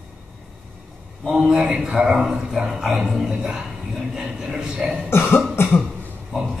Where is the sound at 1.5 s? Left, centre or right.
Centre.